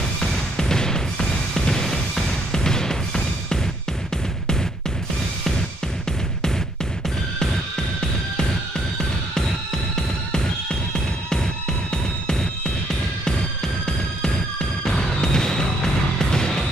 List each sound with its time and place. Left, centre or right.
0.2 s music: centre
9.9 s music: centre
11.9 s music: centre
13.8 s music: centre